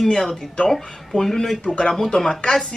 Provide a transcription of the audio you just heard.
1 heure du temps, pondu no etoka na moto makasi.